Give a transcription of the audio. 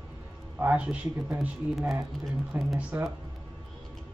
Oh, actually, she can finish eating that and then clean this up.